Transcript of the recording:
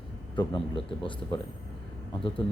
প্রোগ্রামগুলোতে বসতে পারেন। অন্তত।